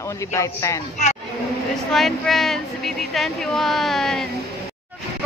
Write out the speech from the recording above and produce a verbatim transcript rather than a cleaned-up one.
Only by ten. This line, friends, B D twenty-one.